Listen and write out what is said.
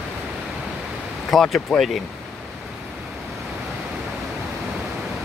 Contemplating.